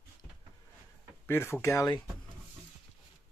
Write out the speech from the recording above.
Beautiful galley.